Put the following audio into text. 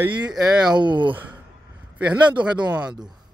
Aí é o Fernando Redondo.